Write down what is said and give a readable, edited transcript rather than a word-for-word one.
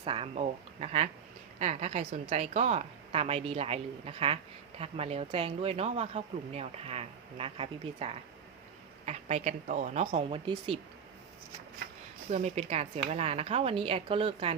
3 ออกนะคะถ้าใครสนใจก็ตาม ID Line เลยนะคะ ทักมาแล้วแจ้งด้วยเนาะว่าเข้ากลุ่มแนวทางนะคะพี่ๆจ๋า อ่ะไปกันต่อเนาะของวันที่ 10 เพื่อไม่เป็นการเสียเวลานะคะ วันนี้แอดก็เลิกการ